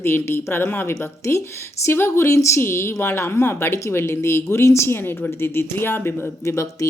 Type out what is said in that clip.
ఏంటి? ప్రథమా విభక్తి. శివ గురించి వాళ్ళ అమ్మ బడికి వెళ్ళింది. గురించి అనేటువంటిది ద్వితీయ విభక్తి.